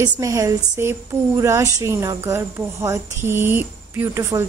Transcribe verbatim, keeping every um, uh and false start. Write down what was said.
इस महल से पूरा श्रीनगर बहुत ही ब्यूटीफुल।